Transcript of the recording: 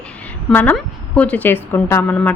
మనం పూజ చేసుకుంటాం అన్నమాట.